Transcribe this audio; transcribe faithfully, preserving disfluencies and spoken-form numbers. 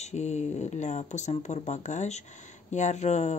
Și le-a pus în portbagaj, iar